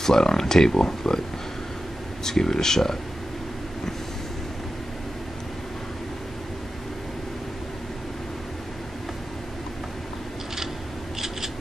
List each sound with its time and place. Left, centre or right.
0.0 s speech: centre
2.2 s speech: centre
11.1 s scissors: centre